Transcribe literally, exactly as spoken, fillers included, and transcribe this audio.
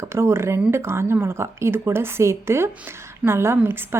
அப்புறம் ஒரு ரெண்டு காஞ்ச மிளகா இது கூட சேர்த்து நல்லா மிக்ஸ்.